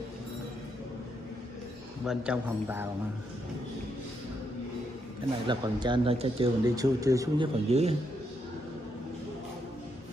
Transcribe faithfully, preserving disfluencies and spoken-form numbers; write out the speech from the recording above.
Bên trong phòng tàu mà. Cái này là phần trên thôi chứ chưa mình đi xuống, chưa xuống dưới phần dưới.